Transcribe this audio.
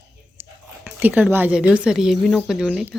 तिखट भाज्या देऊ सर, हे बी नको देऊ नाही का.